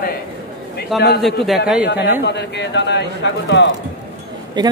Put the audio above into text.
তো আমরা যদি একটু দেখাই, এখানে।